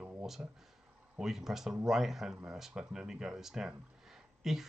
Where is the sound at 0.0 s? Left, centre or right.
Centre.